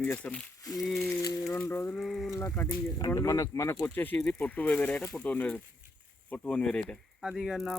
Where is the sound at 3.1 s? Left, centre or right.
Left.